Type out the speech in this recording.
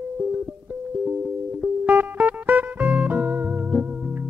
(no speech)